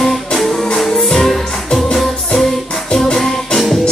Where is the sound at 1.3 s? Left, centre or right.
Centre.